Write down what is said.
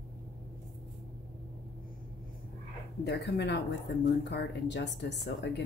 They're coming out with the Moon card and Justice. So again,